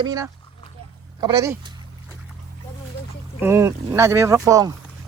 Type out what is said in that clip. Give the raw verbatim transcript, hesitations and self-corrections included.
มีนะ กลับไปเลยดิ อืมน่าจะมีฟักฟอง